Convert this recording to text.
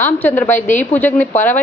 રામચંદ્રભાઈ દેવી પૂજકને પારિવારિક.